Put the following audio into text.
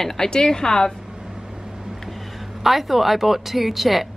And I do have, I thought I bought 2 chips.